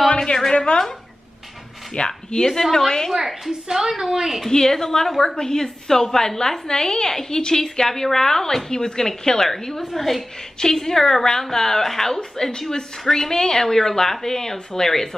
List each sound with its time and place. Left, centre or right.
0.1 s a sound: left
0.5 s a woman's voice: left
2.0 s speech: left
2.7 s speech: centre
3.1 s a woman's voice: centre
4.5 s a woman's voice: centre
10.6 s speech: centre